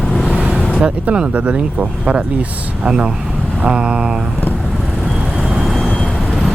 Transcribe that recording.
Ito lang ang dadalhin ko para at least ano.